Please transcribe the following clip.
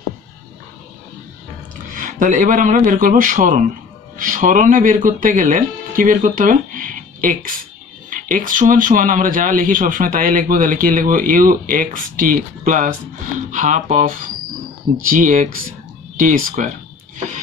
তাহলে এবার আমরা বের করব সরণ। সরণে বের করতে গেলে কি বের করতে হবে? এক্স। এক্স সমান সমান আমরা যা লিখি সবসময় তাই লিখবো। তাহলে কি লিখবো? U x t plus half of g x t square.